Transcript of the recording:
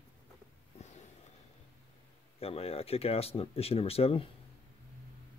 Got my Kick-Ass issue number 7.